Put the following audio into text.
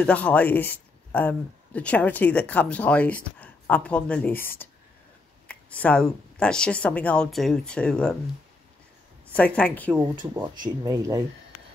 The highest, the charity that comes highest up on the list. So that's just something I'll do to say thank you all to watching, really.